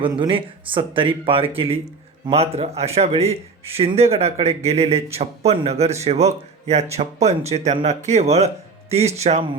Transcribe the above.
बंधूंनी 70 पार केली. मात्र अशावेळी शिंदे गटाकडे गेलेले 56 नगरसेवक, या 56चे त्यांना केवळ 30च्या.